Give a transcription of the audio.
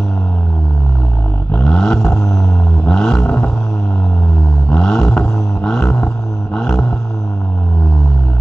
(no speech)